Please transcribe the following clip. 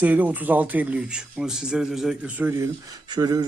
3653. Bunu sizlere de özellikle söyleyelim. Şöyle.